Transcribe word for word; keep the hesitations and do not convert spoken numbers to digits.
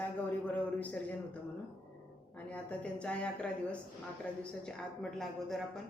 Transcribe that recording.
गौरीबरोबर विसर्जन होतं म्हणून. आणि आता त्यांचा आहे अकरा दिवस. अकरा दिवसाच्या आत म्हटलं अगोदर आपण.